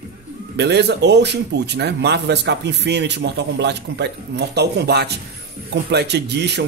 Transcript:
Beleza? Ou Input, né? Marvel vs Capcom Infinite, Mortal Kombat Complete Edition.